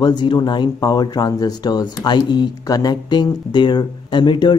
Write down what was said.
009 power transistors, i.e. connecting their emitter